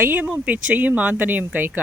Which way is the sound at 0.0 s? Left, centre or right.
Right.